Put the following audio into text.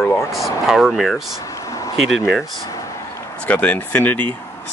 Locks, power mirrors, heated mirrors. It's got the Infinity